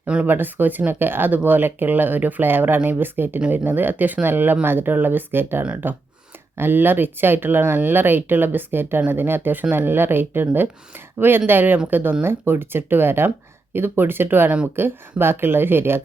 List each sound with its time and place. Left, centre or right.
0.3 s speech: right